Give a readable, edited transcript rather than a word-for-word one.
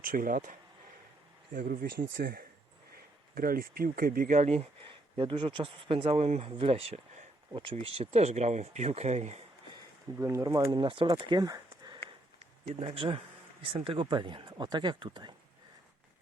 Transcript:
Lat, jak rówieśnicy grali w piłkę, biegali. Ja dużo czasu spędzałem w lesie. Oczywiście też grałem w piłkę i byłem normalnym nastolatkiem. Jednakże jestem tego pewien. O, tak jak tutaj.